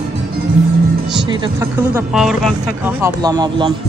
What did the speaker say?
Şeyde takılı da powerbank takılı. Ah ablam ablam.